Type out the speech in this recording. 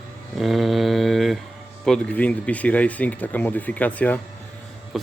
Pod gwint BC Racing, taka modyfikacja.